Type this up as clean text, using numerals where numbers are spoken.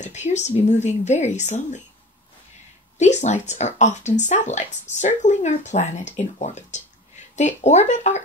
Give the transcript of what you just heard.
That appears to be moving very slowly. These lights are often satellites circling our planet in orbit. They orbit our